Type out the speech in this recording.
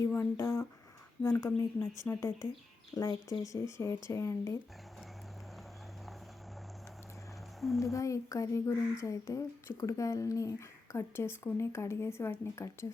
ఈ వంట కనుక మీకు నచ్చినట్టయితే లైక్ చేసి షేర్ చేయండి. ముందుగా ఈ కర్రీ గురించి అయితే చిక్కుడుకాయలని కట్ చేసుకుని కడిగేసి వాటిని కట్.